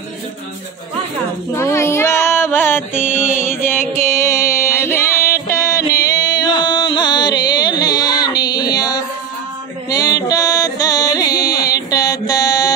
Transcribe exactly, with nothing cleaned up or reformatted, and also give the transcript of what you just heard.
बुआ भतीज के भेटने उमर लेनिया भेटत भेटत।